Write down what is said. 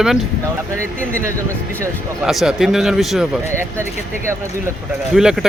Payment? আপনার এই 3 দিনের জন্য বিশেষ অফার। আচ্ছা, 3 দিনের জন্য বিশেষ অফার। 1 তারিখের থেকে আপনার 2 লক্ষ টাকা। 2 লক্ষ।